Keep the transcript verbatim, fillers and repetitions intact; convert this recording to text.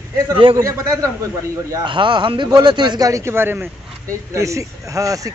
ये बताए थे हमको एक बार ये गाड़िया। हाँ, हम भी बोले थे इस गाड़ी के बारे में। इसी हाँ।